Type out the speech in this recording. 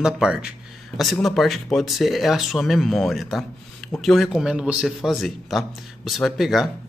Parte. A segunda parte que pode ser é a sua memória, tá? O que eu recomendo você fazer, tá? Você vai pegar.